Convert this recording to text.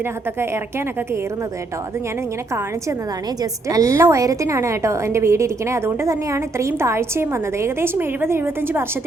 ഇതിനകത്തൊക്കെ ഇറക്കാനൊക്കെ കയറുന്നത് കേട്ടോ. അത് ഞാൻ ഇങ്ങനെ കാണിച്ചു തന്നതാണ്. ജസ്റ്റ് നല്ല ഉയരത്തിനാണ് കേട്ടോ എന്റെ വീട് ഇരിക്കണേ. അതുകൊണ്ട് തന്നെയാണ് ഇത്രയും താഴ്ചയും വന്നത്. ഏകദേശം 70-75 വർഷത്തിന്.